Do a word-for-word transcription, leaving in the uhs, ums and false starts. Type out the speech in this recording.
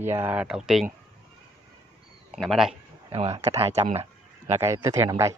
Đầu tiên nằm ở đây, cách hai trăm nè, là cây tiếp theo nằm đây.